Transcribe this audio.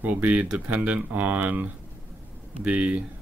will be dependent on the